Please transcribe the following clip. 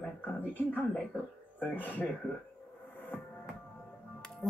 Record. You can come back though. Thank you.